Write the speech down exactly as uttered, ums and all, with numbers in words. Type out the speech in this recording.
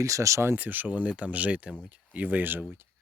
Більше шансів, що вони там житимуть і виживуть.